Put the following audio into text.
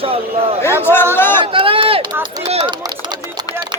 ইনশাআল্লাহ। আসিফ মাহমুদ সজীব ভুঁইয়াকে।